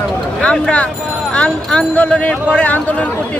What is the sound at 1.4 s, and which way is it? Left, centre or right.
Speech, centre.